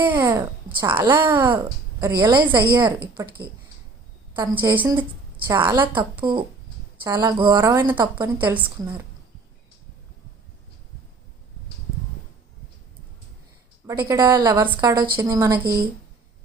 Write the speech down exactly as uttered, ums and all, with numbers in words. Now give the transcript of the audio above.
చాలా రియలైజ్ అయ్యారు ఇప్పటికీ తను చేసింది చాలా తప్పు, చాలా ఘోరమైన తప్పు అని తెలుసుకున్నారు. బట్ ఇక్కడ లవర్స్ కార్డ్ వచ్చింది మనకి.